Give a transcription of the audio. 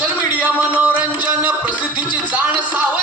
Media मनोरंजन प्रसिद्धीची जाण सावध.